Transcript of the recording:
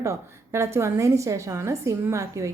കേട്ടോ. തിളച്ച് വന്നതിന് ശേഷമാണ് സിമ്മാക്കി.